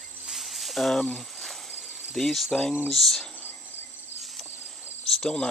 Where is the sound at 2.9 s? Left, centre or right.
Centre.